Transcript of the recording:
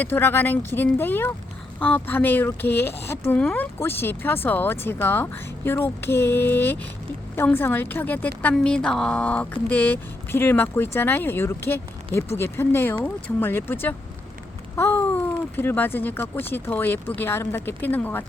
돌아가는 길인데요. 밤에 이렇게 예쁜 꽃이 펴서 제가 이렇게 영상을 켜게 됐답니다. 근데 비를 맞고 있잖아요. 이렇게 예쁘게 폈네요. 정말 예쁘죠? 아우, 비를 맞으니까 꽃이 더 예쁘게 아름답게 피는 것 같아요.